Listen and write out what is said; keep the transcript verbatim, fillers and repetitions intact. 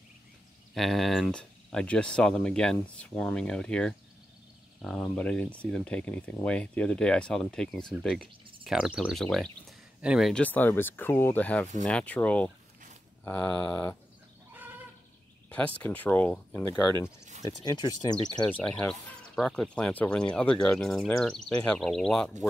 And I just saw them again swarming out here, um, but I didn't see them take anything away. The other day I saw them taking some big caterpillars away. Anyway, I just thought it was cool to have natural uh, pest control in the garden. It's interesting because I have broccoli plants over in the other garden, and they're, they have a lot worse.